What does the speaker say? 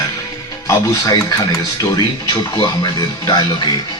আবু সাইদ খানের স্টোরি, ছটকু আহমেদের ডায়লগে।